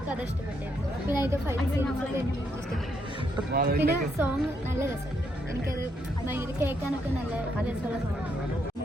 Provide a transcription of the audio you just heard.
കഥ ഇഷ്ടപ്പെട്ടായിരുന്നു. പിന്നെ അതിന്റെ ഫൈറ്റ് സീൻസൊക്കെ എനിക്ക് ഇഷ്ടപ്പെട്ടു. പിന്നെ സോങ് നല്ല രസമുണ്ട്. എനിക്കത് ഭയങ്കര കേൾക്കാനൊക്കെ നല്ല രസമുള്ള സോങ്ങാണ്.